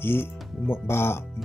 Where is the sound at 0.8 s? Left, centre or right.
Left.